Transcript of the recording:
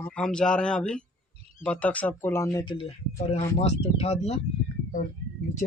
हम जा रहे हैं अभी बतख सबको लाने के लिए। और यहाँ मस्त उठा दिया और नीचे।